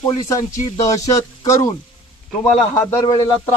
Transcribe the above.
पोलिसांची दहशत करून तुम्हाला हा दरवेळेला त्रास.